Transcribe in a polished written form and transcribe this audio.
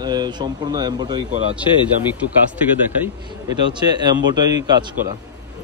সম্পূর্ণ এমব্রয়ডারি করা আছে। এই যে আমি একটু কাছ থেকে দেখাই, এটা হচ্ছে এমব্রয়ডারি কাজ করা।